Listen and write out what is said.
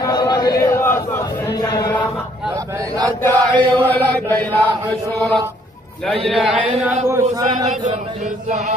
لبينا الداعي ولبينا حشوره، لأجل عين أبو سند.